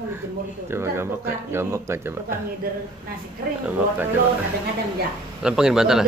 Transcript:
Coba ngambek nggak? Ngambek nggak coba? Tukang ngider nasi kering buat Ngambek nggak coba? Kadang-kadang ya. Lempengin bantal lah.